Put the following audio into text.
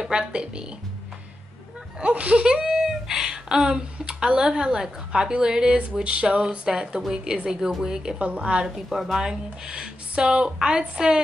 Rotate me. I love how like popular it is, which shows that the wig is a good wig if a lot of people are buying it. So I'd say